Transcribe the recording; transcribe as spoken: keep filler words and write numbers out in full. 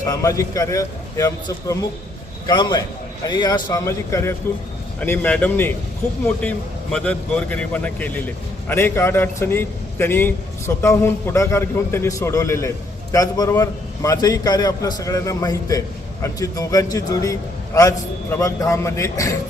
सामाजिक कार्य हे आमचं प्रमुख काम आहे आणि या सामाजिक कार्यातून आणि मॅडमनी खूप मोठी मदत गोरगरिबांना केलेली आहे. अनेक अडचणी त्यांनी स्वतःहून पुढाकार घेऊन त्यांनी सोडवलेले आहेत. त्याचबरोबर माझंही कार्य आपल्या सगळ्यांना माहीत आहे. आमची दोघांची जोडी आज प्रभाग दहामध्ये.